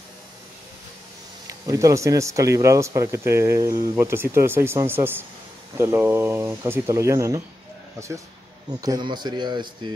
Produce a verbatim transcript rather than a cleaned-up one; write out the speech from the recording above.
Ahorita los tienes calibrados para que te, el botecito de seis onzas te lo, casi te lo llene, ¿no? Así es. Okay. Ya nomás sería este.